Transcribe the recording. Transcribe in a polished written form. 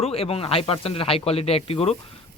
এবং হাই পার্সেন্টের হাই কোয়ালিটির একটি গরু।